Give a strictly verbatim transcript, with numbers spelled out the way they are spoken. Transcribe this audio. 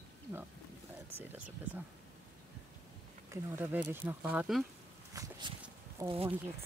Na, jetzt seht ihr das ein bisschen. Genau, da werde ich noch warten. Und jetzt